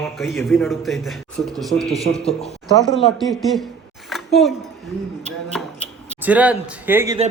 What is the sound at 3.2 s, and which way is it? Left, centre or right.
Speech, centre.